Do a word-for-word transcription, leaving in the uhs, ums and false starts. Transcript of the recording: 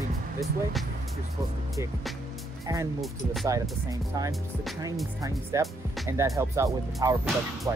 This way, you're supposed to kick and move to the side at the same time, just a tiny, tiny step, and that helps out with the power production quite.